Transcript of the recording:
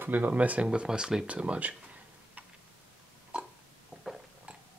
Hopefully not messing with my sleep too much.